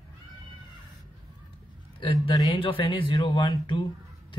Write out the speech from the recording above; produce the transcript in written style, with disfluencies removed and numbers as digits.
The range of n is 0, 1, 2,